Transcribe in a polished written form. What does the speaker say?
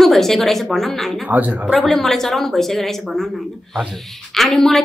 भइसकेको रहेछ भनौँ न होइन, प्रभुले मलाई चलाउनु भइसकेको रहेछ भनौँ न होइन। अनि मलाई।